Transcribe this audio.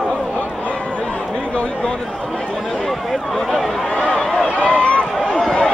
Here you go. He's going that way. Going that way.